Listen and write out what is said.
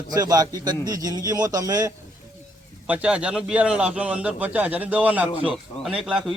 છે. બાકી કદી જિંદગીમાં તમે 50,000નું બિયારણ લાવશો અને અંદર 50,000ની દવા નાખશો અને 1 લાખ.